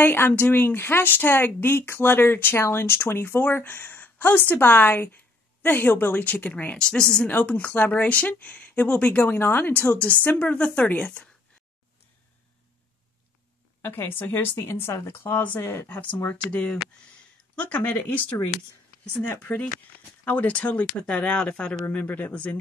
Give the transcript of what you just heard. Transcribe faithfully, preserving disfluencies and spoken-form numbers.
I'm doing hashtag Declutter Challenge twenty-four, hosted by the Hillbilly Chicken Ranch. This is an open collaboration. It will be going on until December the thirtieth. Okay, so here's the inside of the closet. I have some work to do. Look, I made an Easter wreath. Isn't that pretty? I would have totally put that out if I'd have remembered it was in